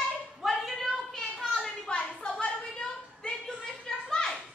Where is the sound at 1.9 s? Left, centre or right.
Left.